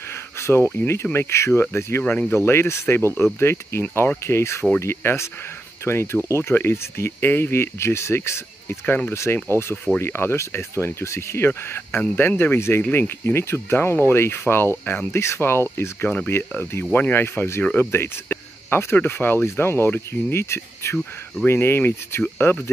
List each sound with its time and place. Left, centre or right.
0.1 s a sound: left
1.1 s speech: left
2.0 s speech: left
9.1 s speech: left